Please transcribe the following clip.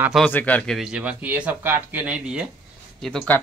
हाथों से करके दीजिए। बाकी ये सब काट के नहीं दिए, ये तो काट।